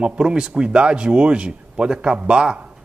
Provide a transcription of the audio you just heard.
Uma promiscuidade hoje pode acabar